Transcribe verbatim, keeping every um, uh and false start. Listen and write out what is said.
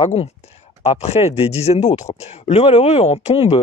Après des dizaines d'autres. Le malheureux en tombe.